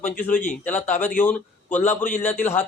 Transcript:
25 रोजी त्याला ताब्यात घेऊन कोल्हापूर जिल्ह्यातील हात.